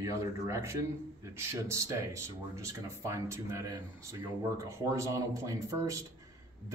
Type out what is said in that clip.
The other direction, it should stay. So we're just gonna fine tune that in. So you'll work a horizontal plane first,